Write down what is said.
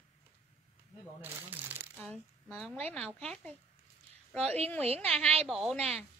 Mấy bộ này là có màu. Ừ, mà không lấy màu khác đi. Rồi Uyên Nguyễn nè, hai bộ nè.